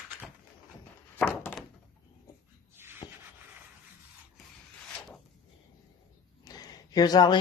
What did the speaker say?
Here's all